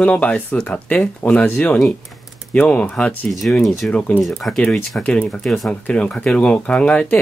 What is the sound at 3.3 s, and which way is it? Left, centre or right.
Speech, centre.